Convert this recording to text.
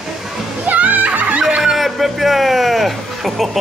Ja! Yeah, Pipje!